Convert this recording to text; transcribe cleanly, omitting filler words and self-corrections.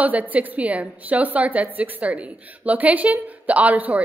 At 6 p.m. Show starts at 6:30. Location, the auditorium.